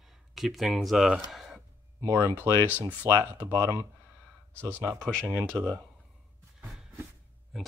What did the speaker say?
Keep things more in place and flat at the bottom, so it's not pushing into the